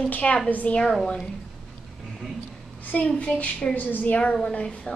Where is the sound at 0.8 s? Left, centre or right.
Centre.